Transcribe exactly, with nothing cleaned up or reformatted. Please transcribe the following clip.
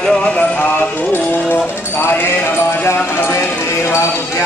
దధాతు. కాయేన వాచా మనసేంద్రియైర్వా బుద్ధ్యా.